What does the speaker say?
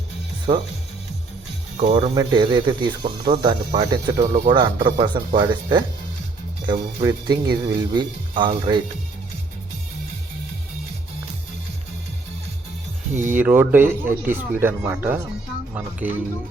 So government ఏదైతే తీసుకుంటుందో దాన్ని పాటించడంలో కూడా 100% పాటిస్తే everything is will be all right. ఈ రోడ్డు 80 స్పీడ్ అనమాట మనకి.